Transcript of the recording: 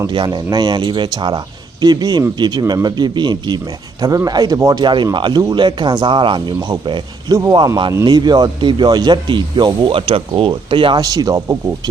တရားနဲ့နံရံလေးပဲခြားတာ။ပြေပြီးရင်ပြေဖြစ်မယ်မပြေပြီးရင်ပြေမယ်ဒါပေမဲ့အဲ့ဒီသဘောတရားတွေမှာအလူလဲခံစားရတာမျိုးမဟုတ်ပဲလူဘဝမှာနေပျော်တေပျော်ရက်တီပျော်ဖို့အတွက်ကိုတရားရှိသောပုဂ္ဂိုလ်ဖြစ်။